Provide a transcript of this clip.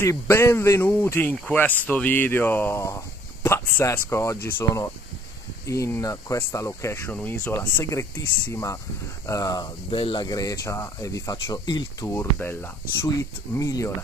Benvenuti in questo video pazzesco. Oggi sono in questa location, un'isola segretissima della Grecia, e vi faccio il tour della suite milionaria.